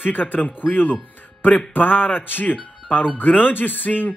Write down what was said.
Fica tranquilo, prepara-te para o grande sim.